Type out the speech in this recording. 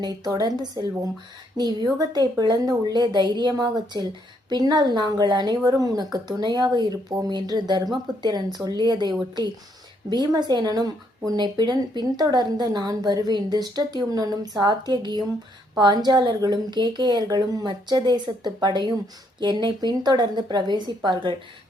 தொடர்ந்து செல்வோம். நீ வியூகத்தை பிளந்து உள்ளே தைரியமாகச் செல். பின்னால் நாங்கள் அனைவரும் உனக்கு துணையாக இருப்போம் என்று தர்மபுத்திரன் சொல்லியதை ஒட்டி பீமசேனனும் உன்னை பின்தொடர்ந்து நான் வருவேன். திருஷ்டத்யும்னனும் சாத்தியகியும் பாஞ்சாலர்களும் கேகேயர்களும் மச்ச தேசத்து படையும் என்னை பின்தொடர்ந்து பிரவேசிப்பார்கள்.